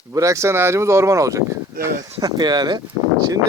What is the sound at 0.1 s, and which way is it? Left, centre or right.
Speech, right.